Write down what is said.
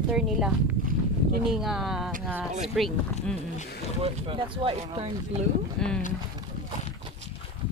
Nila kini nga spring. That's why it turned blue.